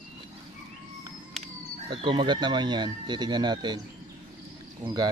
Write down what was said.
Pag kumagat naman yan, titignan natin kung gaano.